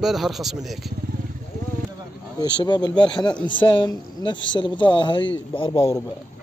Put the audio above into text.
امبارح ارخص من هيك يا شباب. البارحة نسام نفس البضاعة هاي ب4.25.